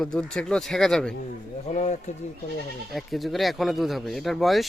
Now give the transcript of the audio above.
দুধ ছেঁকলেও ছেঁকা যাবে। এখনো 1 কেজি করে হবে। 1 কেজি করে এখনো দুধ হবে। এটার বয়স?